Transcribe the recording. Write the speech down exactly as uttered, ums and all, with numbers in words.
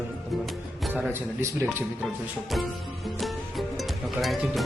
સારા છે અને disc brake છે મિત્રો, જોઈ શકો છો. નકર અહીંથી તો.